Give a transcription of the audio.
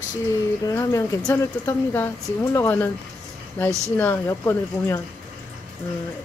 낚시를 하면 괜찮을 듯 합니다. 지금 흘러가는 날씨나 여건을 보면.